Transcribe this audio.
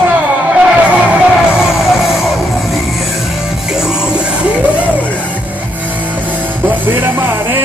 Bandeira amarela.